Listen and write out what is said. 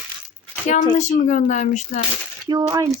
Yanlış mı göndermişler? Yo, aynısı.